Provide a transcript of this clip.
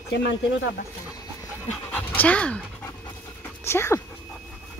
Si è mantenuta abbastanza. Ciao. Ciao.